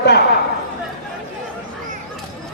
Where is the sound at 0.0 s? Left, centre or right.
Left.